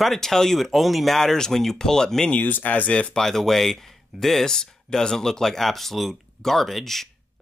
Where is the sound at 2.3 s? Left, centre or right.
Left.